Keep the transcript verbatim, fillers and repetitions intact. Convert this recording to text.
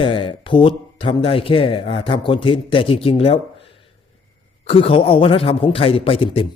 โพสต์ทำได้แค่อ่าทำคอนเทนต์แต่จริง ๆ แล้ว คือเขาเอาวัฒนธรรมของไทยไปเต็มๆ